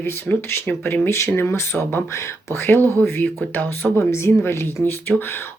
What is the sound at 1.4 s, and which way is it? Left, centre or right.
Speech, left.